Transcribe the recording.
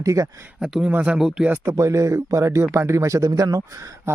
ठीक आहे. आणि तुम्ही म्हणसाल, भाऊ, तू जास्त पहिले पराठीवर पांढरी माशी. तर मित्रांनो.